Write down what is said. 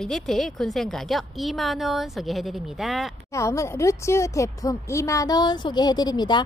리디트 군생가격 2만원 소개해드립니다. 다음은 루츠 대품 2만원 소개해드립니다.